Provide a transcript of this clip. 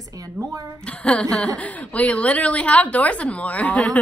And more. We literally have doors and more. All of